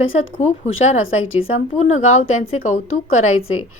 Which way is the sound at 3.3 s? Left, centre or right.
Left.